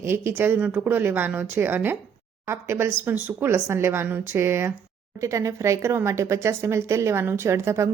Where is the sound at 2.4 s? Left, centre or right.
Right.